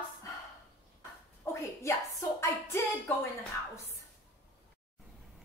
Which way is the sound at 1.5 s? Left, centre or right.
Left.